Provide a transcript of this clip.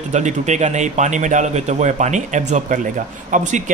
तो जल्दी टूटेगा नहीं, पानी में डालोगे तो वो है पानी एब्जॉर्ब कर लेगा। अब उसकी।